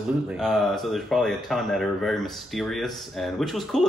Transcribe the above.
So there's probably a ton that are very mysterious, and which was cool.